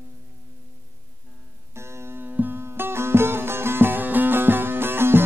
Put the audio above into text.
(no speech)